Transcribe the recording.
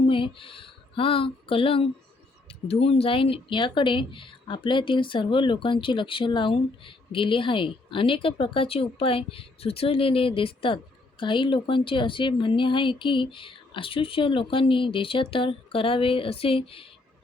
हा कलंक धुवून जाईल याकडे आपल्यातील सर्व लोकांचे लक्ष लागून गेले आहे. अनेक प्रकारचे उपाय सुचविलेले दिसतात. काही लोकांचे असे म्हणणे आहे की अस्पृश्य लोकांनी देशांतर करावे असे.